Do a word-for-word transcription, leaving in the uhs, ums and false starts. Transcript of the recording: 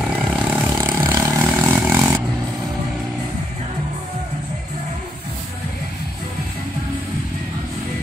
(no speech)